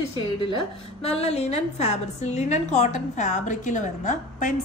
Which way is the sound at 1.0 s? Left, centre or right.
Centre.